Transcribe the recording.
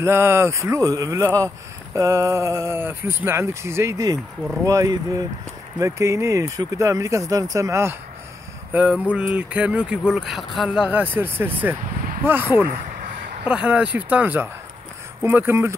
بلا فلوس، بلا فلوس ما عندكش زايدين، والروايد ما كاينينش وكذا. ملي كتهضر انت معاه مول الكاميو كيقول لك حقا لا غا سير سير سير. واخونا راه حنا شي في طنجه وما كملت.